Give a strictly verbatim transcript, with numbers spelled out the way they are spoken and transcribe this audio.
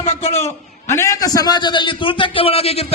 ಮಕ್ಕಳು ಅನೇಕ ಸಮಾಜದಲ್ಲಿ ತುಳಿತಕ್ಕೆ ಒಳಗಾಗಿರ್ತಾರೆ.